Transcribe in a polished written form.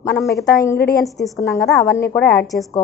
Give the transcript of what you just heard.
మనం మిగతా ఇంగ్రీడియంట్స్ తీసుకున్నాం కదా, అవన్నీ కూడా యాడ్ చేసుకోవాలి.